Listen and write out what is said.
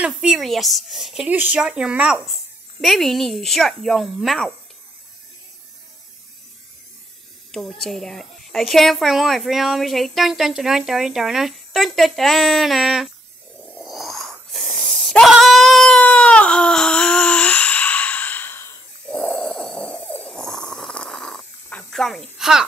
Furious. Can you shut your mouth? Maybe you need to shut your mouth. Don't say that. I can't find one for now. Let me say dun dun dun dun dun dun dun dun dun dun. Ah! I'm coming. Ha!